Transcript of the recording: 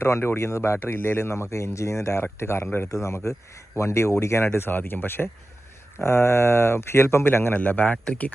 വണ്ടി ഓടിക്കുന്നത് ബാറ്ററി ഇല്ലെങ്കിലും നമുക്ക് എഞ്ചിനിൽ നിന്ന് ഡയറക്റ്റ് കറണ്ട് എടുത്ത് നമുക്ക് വണ്ടി ഓടിക്കാനായിട്ട് സാധിക്കും. പക്ഷേ ഫ്യൂൽ പമ്പിൽ അങ്ങനല്ല, ബാറ്ററിക്ക്.